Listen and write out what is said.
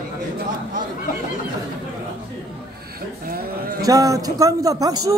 자, 축하합니다. 박수!